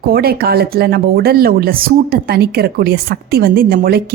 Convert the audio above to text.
கோடை காலத்தில் நம்ம உடலில் உள்ள சூட்டை தணிக்கிறக்கூடிய சக்தி வந்து இந்த முளைக்கீரை.